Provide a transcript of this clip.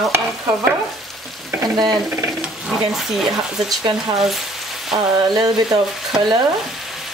Now uncover, and then you can see the chicken has a little bit of color.